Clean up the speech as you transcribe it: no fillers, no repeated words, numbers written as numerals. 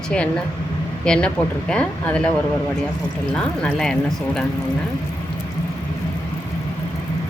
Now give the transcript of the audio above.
எண்ணெய் போட்டிருக்கேன். அதில் ஒரு ஒரு வடியாக போட்டுடலாம். நல்லா எண்ணெய் சூடானோடனே.